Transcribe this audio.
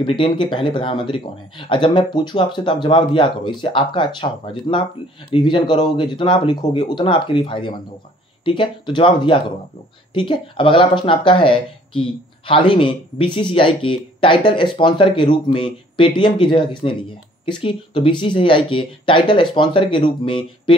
Britain के पहले प्रधानमंत्री कौन है। और जब मैं पूछूं आपसे तो आप जवाब दिया करो, इससे आपका अच्छा होगा। जितना आप रिवीजन करोगे, जितना आप लिखोगे, उतना आपके लिए फायदेमंद होगा, ठीक है। तो जवाब दिया करो आप लोग, ठीक है। अब अगला प्रश्न आपका है कि हाल ही में बीसीसीआई के टाइटल स्पॉन्सर के रूप में पेटीएम की जगह किसने ली है? किसकी? तो बीसीसीआई के टाइटल स्पॉन्सर के रूप में